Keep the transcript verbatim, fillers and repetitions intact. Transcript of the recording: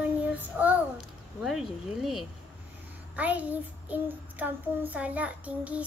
Years old. Where do you live? I live in Kampung Salak Tinggi.